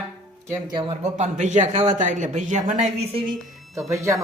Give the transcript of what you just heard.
કેમ કે અમારા પપ્પાને ભજીયા ખાવા હતા એટલે ભજીયા બનાવી છે. તો ભજીયાનો.